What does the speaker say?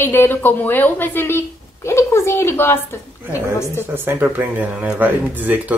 Aprendendo como eu, mas ele cozinha, ele gosta. Ele gosta. A gente tá sempre aprendendo, né? Vai me dizer que